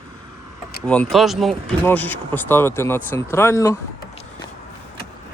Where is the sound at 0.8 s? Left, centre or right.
Centre.